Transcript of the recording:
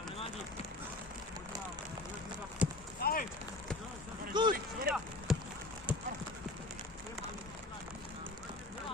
Nevadí.